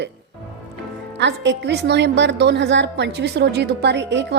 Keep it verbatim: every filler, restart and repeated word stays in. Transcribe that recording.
आज एकवीस नोव्हेंबर दोन हजार पंचवीस रोजी दुपारी एक.